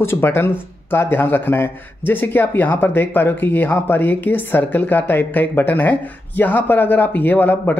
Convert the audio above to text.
कुछ बटन का ध्यान रखना है। जैसे कि आप यहाँ पर देख पा रहे हो कि यहाँ पर एक सर्कल का टाइप का एक बटन है। यहाँ पर अगर आप ये वाला बटन